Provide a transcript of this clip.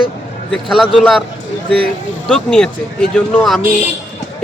যে খেলাধুলার যে উদ্যোগ নিয়েছে, এই জন্য আমি।